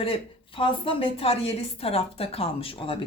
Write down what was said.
Böyle fazla materyalist tarafta kalmış olabilir.